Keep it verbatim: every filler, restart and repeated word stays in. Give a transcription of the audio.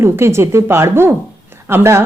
লোকে যেতে পারবো? আমরা।